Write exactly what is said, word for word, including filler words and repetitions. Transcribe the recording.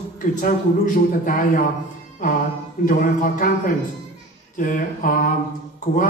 Cứ cho cú lu rủ ta ta ya à đồ này khó conference thì à cú.